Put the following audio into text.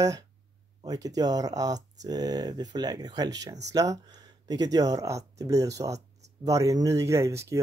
Vilket gör att vi får lägre självkänsla. Vilket gör att det blir så att varje ny grej vi ska